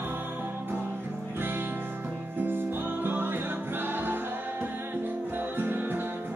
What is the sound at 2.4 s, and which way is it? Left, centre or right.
Music, right.